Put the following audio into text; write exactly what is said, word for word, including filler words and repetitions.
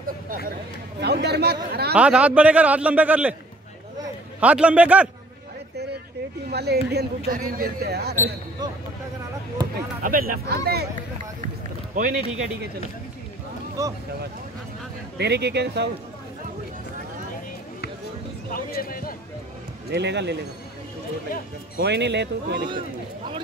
डर मत, हाथ हाथ बड़े कर, हाथ लंबे कर ले, हाथ लंबे कर। अरे तेरे तेरे टीम वाले Indian football team खेलते हैं यार। अबे लेफ्ट, अबे कोई नहीं, ठीक है ठीक है चलो। तेरी किक है साहू, ले लेगा ले लेगा, कोई नहीं ले तू, कोई दिक्कत नहीं।